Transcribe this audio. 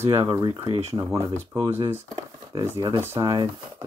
You have a recreation of one of his poses. There's the other side.